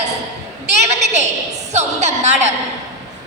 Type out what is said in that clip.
ദൈവത്തിന്റെ സ്വന്തം നാട്.